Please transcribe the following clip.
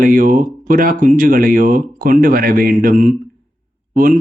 புறா குஞ்சுகளையோ கொண்டு வர வேண்டும்.